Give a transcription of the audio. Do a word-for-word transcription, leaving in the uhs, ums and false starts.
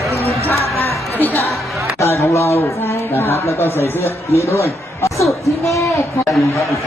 ทีมชาติมาก กายของเรา ใช่ค่ะ นะครับ แล้วก็ใส่เสื้อนี้ด้วย สุทธิเนตร ครับ.